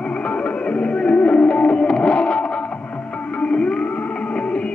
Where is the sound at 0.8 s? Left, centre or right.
Left.